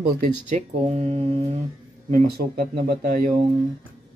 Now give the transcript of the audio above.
Voltage check kung may masukat na ba tayong.